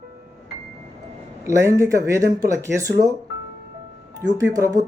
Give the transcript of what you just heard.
లైంగిక వేధింపుల కేసులో యూపీ ప్రభుత్వం.